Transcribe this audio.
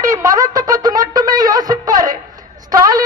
மதத்தை பத்தி மட்டுமே யோசிப்பாரு. ஸ்டாலின்.